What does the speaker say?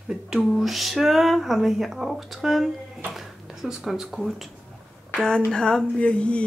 Mit Dusche haben wir hier auch drin. Das ist ganz gut. Dann haben wir hier